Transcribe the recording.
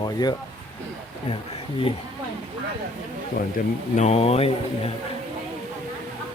เยอะ นะนี่ ก่อนจะน้อยนะ